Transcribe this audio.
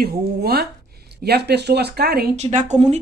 Rua e as pessoas carentes da comunidade.